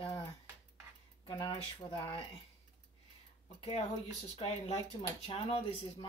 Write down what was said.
ganache for that. Okay, I hope you subscribe and like to my channel. This is